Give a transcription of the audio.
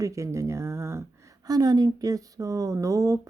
누리겠느냐. 하나님께서 높.